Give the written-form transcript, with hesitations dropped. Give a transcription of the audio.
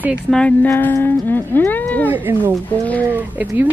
$6.99. What in the world? If you